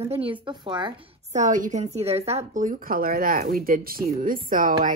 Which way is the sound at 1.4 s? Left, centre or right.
Right.